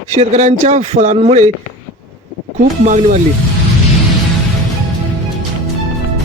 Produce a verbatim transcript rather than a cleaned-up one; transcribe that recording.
शेतकऱ्यांच्या फळांमुळे खूप मागणी वाढली.